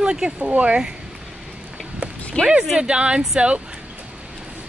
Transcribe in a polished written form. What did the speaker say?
Looking for, where's the Dawn soap?